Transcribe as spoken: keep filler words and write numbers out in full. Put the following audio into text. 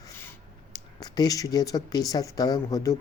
В тысяча девятьсот пятьдесят втором году.